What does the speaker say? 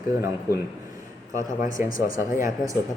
เกอร์ หนองขุ่น ขอถวายเสียงสวดสาธยายพระสูตรพระ